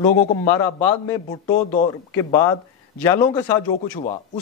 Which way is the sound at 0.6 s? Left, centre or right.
Centre.